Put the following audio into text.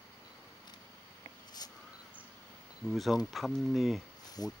의성 탑리.